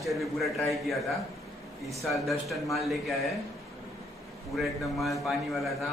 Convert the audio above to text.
Year भी पूरा try किया था। इस साल 10 टन माल लेके आए, पूरा एकदम माल पानी वाला था।